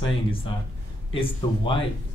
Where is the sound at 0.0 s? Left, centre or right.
Left.